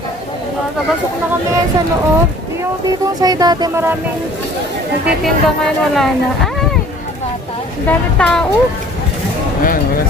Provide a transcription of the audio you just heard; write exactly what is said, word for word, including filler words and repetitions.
Ayan, papasok na kami ngayon sa loob. Yung dito side dati maraming nagtitinda, ngayon wala na. Ay! Ang dami tao. Ayan, wala.